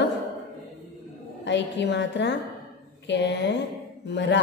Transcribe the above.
आई की मात्रा कैमरा।